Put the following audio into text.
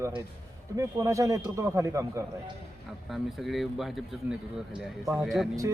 आहेत. तुम्ही कोणाच्या नेतृत्वाखाली काम करताय? आता आम्ही सगळे भाजपच्याच नेतृत्वाखाली आहे सगळे आणि भाजपचे.